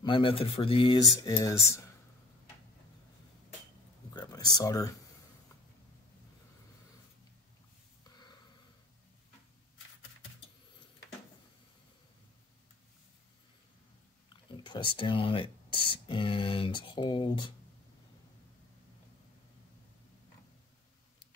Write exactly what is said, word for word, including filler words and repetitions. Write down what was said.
My method for these is grab my solder, and press down on it and hold.